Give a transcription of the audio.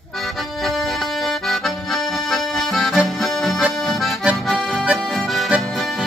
(no speech)